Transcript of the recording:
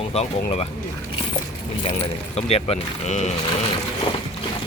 องค์สององค์แล้ววะ มันหยังเลยนี่สมเด็จป่ะนี่